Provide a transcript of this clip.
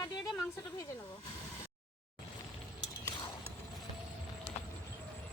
দিয়ে দিয়ে মাংসটা ভেজে নেবো।